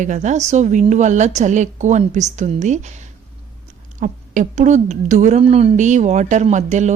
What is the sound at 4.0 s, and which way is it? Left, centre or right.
A woman's voice, right.